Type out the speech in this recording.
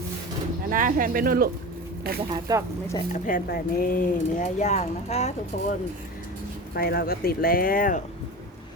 นานาแพนไปนู่นลูกแพนไปหากล้องไม่ใช่อ่ะแพนไปนี่เนื้อย่างนะคะ ทุกคน ไฟเราก็ติดแล้ว